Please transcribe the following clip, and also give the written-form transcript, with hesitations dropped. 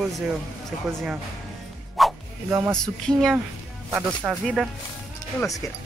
Você cozinhar. Pegar uma suquinha pra adoçar a vida. Que lasqueira.